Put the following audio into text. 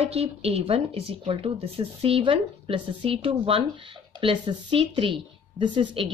I keep A1 is equal to, this is C1 plus C2 1 plus C3, this is again.